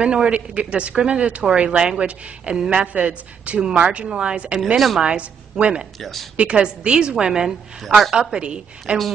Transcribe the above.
discriminatory language and methods to marginalize and minimize women. Yes. Because these women are uppity, and